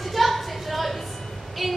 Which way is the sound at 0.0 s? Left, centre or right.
Centre.